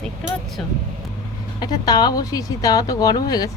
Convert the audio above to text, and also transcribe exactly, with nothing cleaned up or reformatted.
দেখতে পাচ্ছ? একটা তাওয়া বসিয়েছি, তাওয়া তো গরম হয়ে গেছে।